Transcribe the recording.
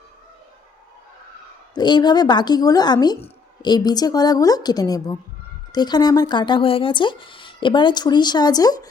তো এইভাবে বাকিগুলো আমি এই বিচে কলাগুলো কেটে নেব। তো এখানে আমার কাটা হয়ে গেছে। এবারে ছুরির সাহায্যে।